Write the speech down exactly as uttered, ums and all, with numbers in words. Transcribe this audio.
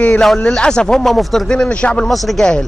لو للأسف هم مفترضين ان الشعب المصري جاهل.